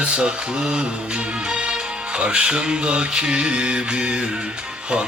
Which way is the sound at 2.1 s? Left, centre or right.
Right.